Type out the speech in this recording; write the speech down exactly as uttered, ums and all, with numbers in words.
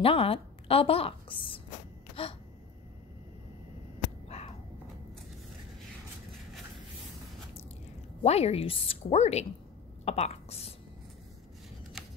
Not a box. Wow. Why are you squirting a box?